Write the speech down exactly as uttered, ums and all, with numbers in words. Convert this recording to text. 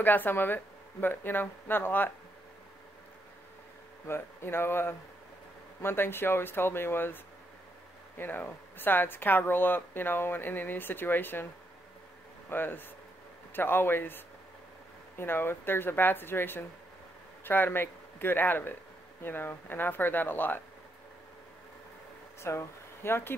Got some of it, but, you know, not a lot. But, you know, uh, one thing she always told me was, you know, besides cowgirl up, you know, in, in any situation, was to always, you know, if there's a bad situation, try to make good out of it, you know, and I've heard that a lot. So, y'all keep